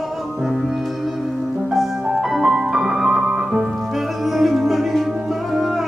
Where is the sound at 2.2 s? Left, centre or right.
Centre.